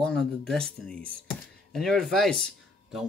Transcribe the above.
One of the destinies. And your advice, don't